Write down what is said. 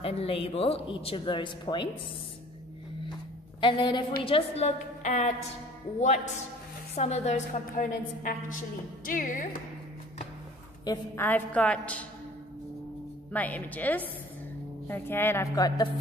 And label each of those points. And then if we just look at what some of those components actually do, if I've got my images, okay, and I've got the